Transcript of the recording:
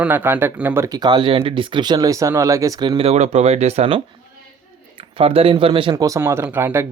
నా కాంటాక్ట్ నెంబర్కి కాల్ చేయండి. డిస్క్రిప్షన్లో ఇస్తాను, అలాగే స్క్రీన్ మీద కూడా ప్రొవైడ్ చేస్తాను. ఫర్దర్ ఇన్ఫర్మేషన్ కోసం మాత్రం కాంటాక్ట్.